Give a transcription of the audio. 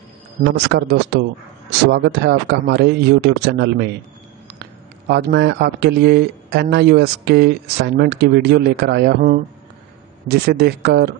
नमस्कार दोस्तों, स्वागत है आपका हमारे YouTube channel में। आज मैं आपके लिए NIOS के असाइनमेंट की वीडियो लेकर आया हूं, जिसे देखकर।